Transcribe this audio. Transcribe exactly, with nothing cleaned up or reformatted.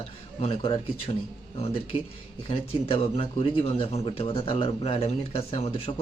মনে করার কিছু নেই। আমাদেরকে এখানে চিন্তা ভাবনা করে জীবনযাপন করতে হবে। অর্থাৎ আল্লাহ রাব্বুল আলামিনের কাছে আমাদের সকল।